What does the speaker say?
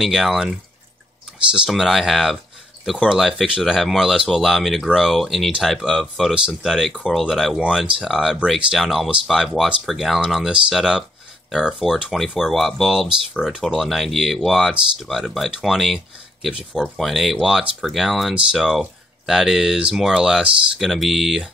Gallon system that I have, the Coralife fixture that I have, more or less will allow me to grow any type of photosynthetic coral that I want. It breaks down to almost 5 watts per gallon on this setup. There are four 24 watt bulbs for a total of 98 watts divided by 20 gives you 4.8 watts per gallon. So that is more or less going to be